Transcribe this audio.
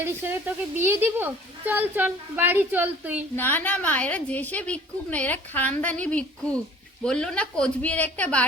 এর সাথে তোকে বিয়ে দিব, চল চল বাড়ি চল তুই। না না মা, এরা যেসে ভিক্ষুক না, এরা খানদানি ভিক্ষুক। বললো না কোচবিহার একটা বাড়ি।